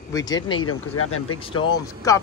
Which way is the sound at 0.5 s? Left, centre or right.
Left.